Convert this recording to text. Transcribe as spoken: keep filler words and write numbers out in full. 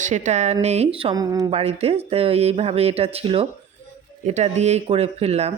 সেটা নেই সম বাড়িতে, তো এইভাবে এটা ছিল, এটা দিয়েই করে ফেললাম।